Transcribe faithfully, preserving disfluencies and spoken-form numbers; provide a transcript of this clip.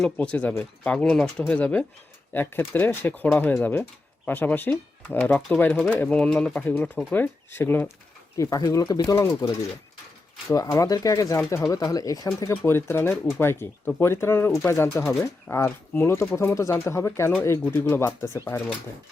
পচে যাবে, পাগুলো নষ্ট হয়ে যাবে, এক ক্ষেত্রে সে খোড়া হয়ে যাবে, পাশাপাশি রক্ত বাইর হবে এবং অন্যান্য পাখিগুলো ঠোকরে সেগুলো কি পাখিগুলোকে বিকলাঙ্গ করে দিবে। তো আমাদেরকে আগে জানতে হবে তাহলে এখান থেকে পরিত্রাণের উপায় কি। তো পরিত্রাণের উপায় জানতে হবে, আর মূলত প্রথমত জানতে হবে কেন এই গুটিগুলো বাড়তেছে পায়ের মধ্যে।